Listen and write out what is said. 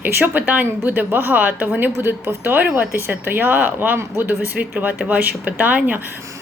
Якщо питань буде багато, вони будуть повторюватися, то я вам буду висвітлювати ваші питання.